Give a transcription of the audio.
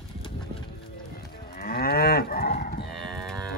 (no speech)